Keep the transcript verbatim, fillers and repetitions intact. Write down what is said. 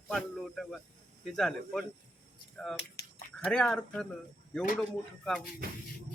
पाणलोट हे झालं, पण अं, खऱ्या अर्थानं एवढं मोठं काम.